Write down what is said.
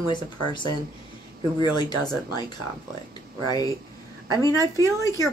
With a person who really doesn't like conflict, right? I mean, I feel like your